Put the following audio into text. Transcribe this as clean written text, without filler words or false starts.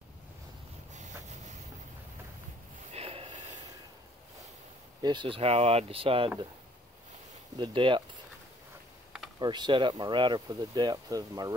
This is how I decide the depth, or set up my router for the depth of my